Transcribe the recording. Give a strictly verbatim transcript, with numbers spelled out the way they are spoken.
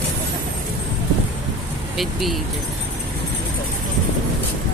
With video.